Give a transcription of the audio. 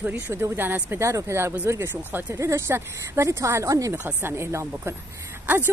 طوری شده بودن، از پدر و پدر بزرگشون خاطره داشتن، ولی تا الان نمی‌خواستن اعلام بکنن. از.